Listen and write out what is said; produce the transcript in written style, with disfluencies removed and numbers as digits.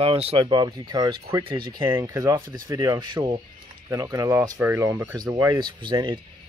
Low and Slow Barbecue Co. as quickly as you can, because after this video I'm sure they're not going to last very long, because the way this is presented,